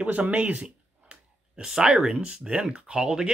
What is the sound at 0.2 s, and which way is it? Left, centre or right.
Speech, right.